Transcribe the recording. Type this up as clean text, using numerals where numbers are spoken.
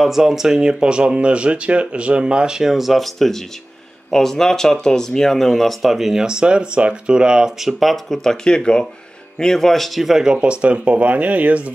Prowadzącej nieporządne życie, że ma się zawstydzić. Oznacza to zmianę nastawienia serca, która w przypadku takiego niewłaściwego postępowania jest